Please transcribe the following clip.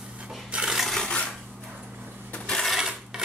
(no speech)